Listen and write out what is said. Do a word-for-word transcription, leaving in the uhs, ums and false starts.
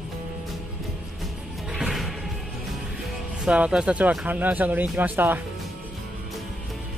さあ、私たちは観覧車乗りに来ました。